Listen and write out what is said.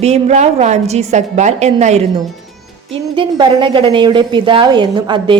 ഭീംറാവ് റാംജി സക്പാൽ എന്നായിരുന്നു. ഇന്ത്യൻ ഭരണഘടനയുടെ പിതാവ് എന്നും അദ്ദേഹം